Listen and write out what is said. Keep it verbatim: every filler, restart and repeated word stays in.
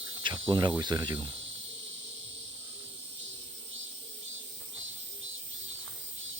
접근을 하고 있어요, 지금.